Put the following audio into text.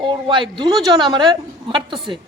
ওর wife দুজন আমারে মারতেছে।